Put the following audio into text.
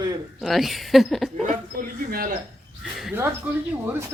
விராட் கோலிக்கு மேல, விராட் கோலிக்கு ஒரு.